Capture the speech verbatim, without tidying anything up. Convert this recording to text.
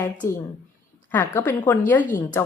จริง หากก็เป็นคนเย่อหยิ่งจอง